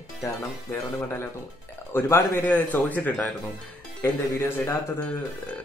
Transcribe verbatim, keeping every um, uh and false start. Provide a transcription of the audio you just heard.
കാരണം വേറെ ഒന്നും കൊണ്ടല്ലായിരുന്നു, ഒരുപാട് പേര് ചോദിച്ചിട്ടുണ്ടായിരുന്നു എന്റെ വീഡിയോസ് ഇടാത്തത്.